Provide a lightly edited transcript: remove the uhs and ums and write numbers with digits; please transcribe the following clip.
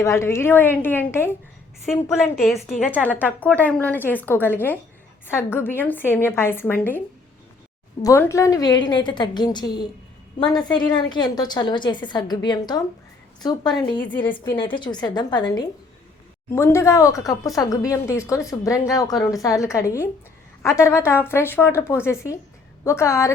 వాళ్ళ వీడియో ఏంటి అంటే సింపుల్ అండ్ టేస్టీగా చాలా తక్కువ టైంలోనే చేసుకోగలిగే సగ్గుబియ్యం సేమియా పాయసం అండి. ఒంట్లోని వేడినైతే తగ్గించి మన శరీరానికి ఎంతో చలువ చేసే సగ్గుబియ్యంతో super and easy రెసిపీని అయితే చూసేద్దాం పదండి. ముందుగా ఒక కప్పు సగ్గుబియ్యం తీసుకొని శుభ్రంగా ఒక 2 సార్లు కడిగి ఆ తర్వాత ఫ్రెష్ వాటర్ పోసేసి ఒక